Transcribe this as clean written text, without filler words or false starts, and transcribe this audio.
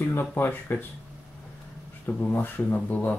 Сильно пачкать, чтобы машина была.